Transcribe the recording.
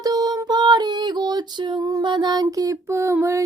어둠 버리고 충만한 기쁨을.